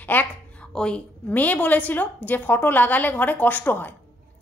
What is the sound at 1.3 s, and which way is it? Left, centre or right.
A woman's voice, left.